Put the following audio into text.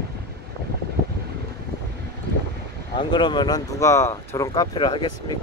안 그러면은 누가 저런 카페를 하겠습니까?